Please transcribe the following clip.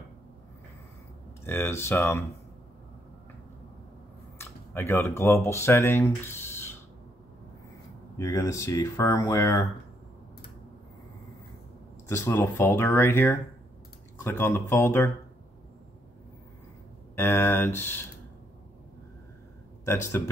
Is I go to global settings. You're going to see firmware. This little folder right here. Click on the folder, and that's the